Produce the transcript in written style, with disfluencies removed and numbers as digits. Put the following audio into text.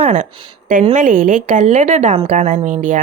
ആണ്. തെന്മലയിലെ കല്ലട ഡാം കാണാൻ വേണ്ടിയാണ്.